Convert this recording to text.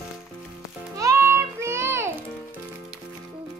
Heavy.